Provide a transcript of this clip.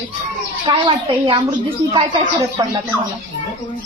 काय वाटतंय, हे अमृत ज्यूसनी काय काय फरक पडला तुम्हाला?